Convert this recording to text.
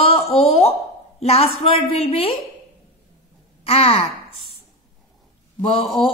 O, last word will be axe. B O.